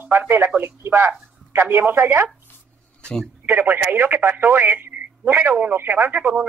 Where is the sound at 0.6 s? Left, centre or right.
Right.